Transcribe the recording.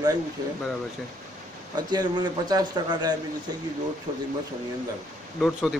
આવ્યું છે. બરાબર છે. અત્યારે મને 50% ડાયાબિટીસ થઈ ગયું, 150થી 200ની અંદર. 150થી.